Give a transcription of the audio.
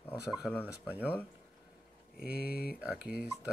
Vamos a dejarlo en español. Y aquí está.